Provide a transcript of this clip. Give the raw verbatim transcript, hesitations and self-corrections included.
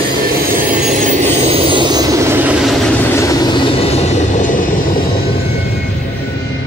(no speech)